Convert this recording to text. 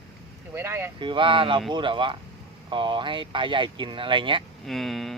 ถือไม่ได้ไง คือว่าเราพูดแบบว่า ขอให้ปลาใหญ่กินอะไรเงี้ย อืม